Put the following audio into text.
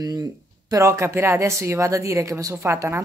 Però capirà, adesso io vado a dire che mi sono fatta un